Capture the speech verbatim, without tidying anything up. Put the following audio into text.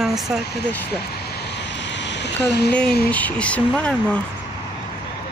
Arkadaşlar. Bakalım neymiş, isim var mı?